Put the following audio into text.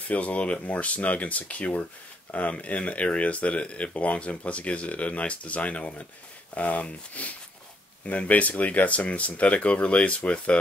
Feels a little bit more snug and secure in the areas that it belongs in. Plus it gives it a nice design element. And then basically you got some synthetic overlays with